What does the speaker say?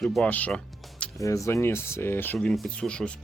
Любаша заніс, щоб він підсушився.